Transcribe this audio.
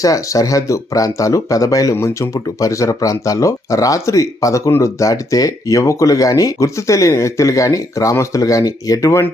సరిహద్దు ప్రాంతాలు పెదబయలు ముంచింగిపుట్టు పరిసర ప్రాంతాల్లో రాత్రి 11 దాటితే యువకులు గాని, గుర్తు తెలియని వ్యక్తులు గాని, గ్రామస్తులు గాని ఎటువంటి